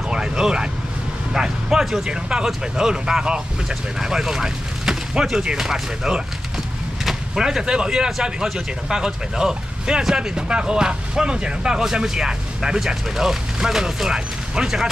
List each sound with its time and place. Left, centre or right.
0.1 s vehicle: centre
1.3 s speech: centre